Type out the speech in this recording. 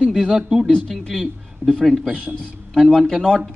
Think these are two distinctly different questions, and one cannot